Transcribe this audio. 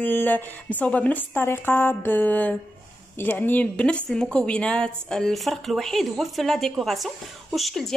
مصوبه بنفس الطريقة، يعني بنفس المكونات. الفرق الوحيد هو في la décoration والشكل ديالها.